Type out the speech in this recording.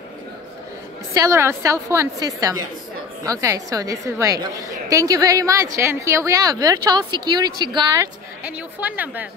Cellular cell phone system. Yes. Okay, so this is way. Yep. Thank you very much. And here we are, virtual security guard, and your phone number.